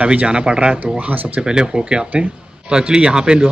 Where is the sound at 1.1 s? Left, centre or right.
Right.